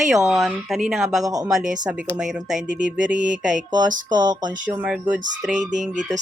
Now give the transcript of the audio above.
Ngayon, kanina nga bago ako umalis, sabi ko mayroon tayong delivery kay Costco, Consumer Goods Trading dito.